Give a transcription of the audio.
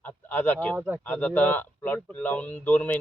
आज अखेर. आज अखेर. आज आता प्लॉट लावून 2 महिने.